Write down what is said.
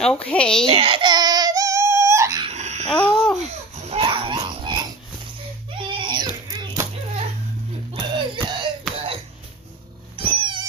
Okay. Oh.